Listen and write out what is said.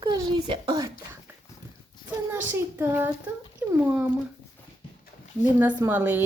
Кажися, отак. Це наш тато і мама. Вони в нас маленькі.